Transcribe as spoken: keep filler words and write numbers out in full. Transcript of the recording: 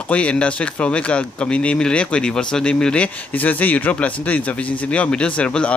कोई and diastolic flow में कमी नहीं मिल रही है, कोई रिवर्सल नहीं मिल रही है, इस वजह से यूट्रोप्लेसेंटल इंसफिशिएंसी नहीं और मिडिल सेरेब्रल।